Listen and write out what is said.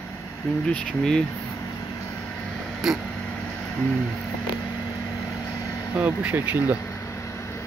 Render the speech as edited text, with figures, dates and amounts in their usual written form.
Gündüz kimi. Ha, bu şəkildə.